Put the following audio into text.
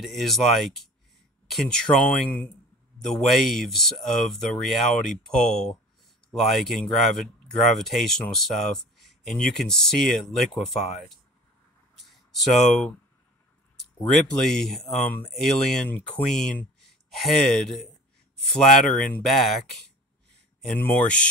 Is like controlling the waves of the reality pull, like in gravitational stuff, and you can see it liquefied. So Ripley, alien queen head, flatter in back and more.